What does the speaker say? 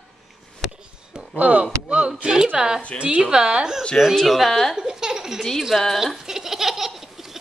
Oh, whoa, diva, diva, Gentle. Diva, diva.